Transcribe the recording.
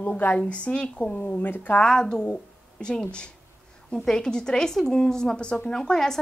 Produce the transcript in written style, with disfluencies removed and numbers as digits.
Lugar em si, com o mercado. Gente, um take de 3 segundos, uma pessoa que não conhece.